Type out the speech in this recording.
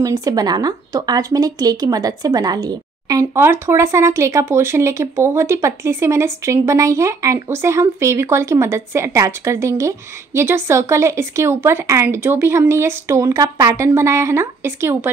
Cement से बनाना, तो आज मैंने क्ले की मदद से बना लिए। एंड और थोड़ा सा ना क्ले का पोर्शन लेके बहुत ही पतली से मैंने स्ट्रिंग बनाई है एंड उसे हम फेविकॉल की मदद से अटैच कर देंगे। ये जो सर्कल है इसके ऊपर एंड जो भी हमने ये स्टोन का पैटर्न बनाया है ना इसके ऊपर।